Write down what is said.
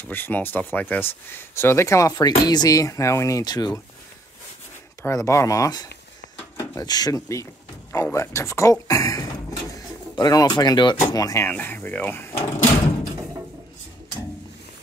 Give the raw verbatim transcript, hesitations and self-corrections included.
For small stuff like this. So they come off pretty easy. Now we need to pry the bottom off. That shouldn't be all that difficult. But I don't know if I can do it with one hand. Here we go.